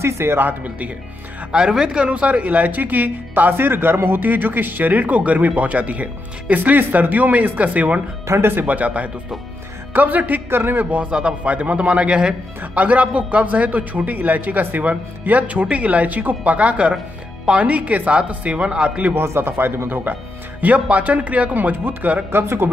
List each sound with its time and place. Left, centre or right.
0.4 s speech: right
1.5 s speech: centre
2.0 s speech: right
4.2 s speech: right
8.4 s a man's voice: right
8.6 s speech: right
10.5 s a man's voice: right
11.0 s speech: right
11.4 s speech: right
12.7 s speech: right
14.8 s speech: right
19.1 s speech: right
20.6 s speech: right
22.3 s speech: right